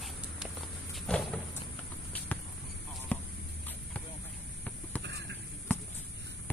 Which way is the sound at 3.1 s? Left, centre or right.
Centre.